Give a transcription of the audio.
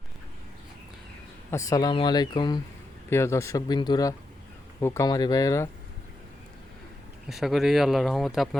আসসালামু আলাইকুম প্রিয় দর্শক বিন্দুরা ও কামারি ভাইয়েরা, আশা করি আল্লাহর রহমতে আপনারা।